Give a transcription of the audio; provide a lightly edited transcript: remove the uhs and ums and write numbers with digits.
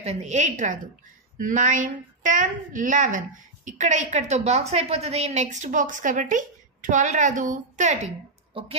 అయిపోయింది, 8 రాదు, 9, 10, 11. ఇక్కడతో బాక్స్ అయిపోతుంది. నెక్స్ట్ బాక్స్ కాబట్టి 12 రాదు, 13. ఓకే.